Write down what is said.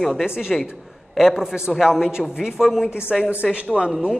ó, desse jeito. É, professor, realmente eu vi, foi muito isso aí no sexto ano.